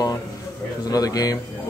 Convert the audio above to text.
On. There's another game.